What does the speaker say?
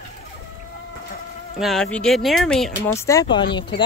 Now, if you get near me, I'm going to step on you because